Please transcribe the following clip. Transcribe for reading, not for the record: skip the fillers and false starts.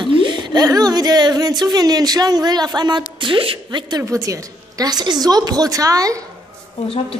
Immer wieder, wenn Sufjan den schlagen will, auf einmal wegteleportiert. Das ist so brutal. Aber ich hab